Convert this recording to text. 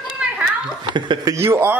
My house? You are.